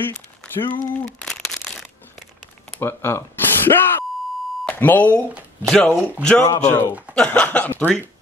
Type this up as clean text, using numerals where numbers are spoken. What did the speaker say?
2. What? Oh. Mo, Joe, Joe, Bravo. Joe. 3.